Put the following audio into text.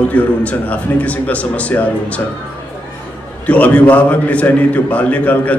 चुनौतीहरू हुन्छन्, आफ्नै किसिमका समस्याहरू हुन्छन्। त्यो अभिभावकले चाहिँ नि त्यो बाल्यकालका।